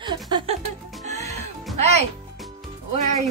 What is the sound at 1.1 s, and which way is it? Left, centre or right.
Music, right.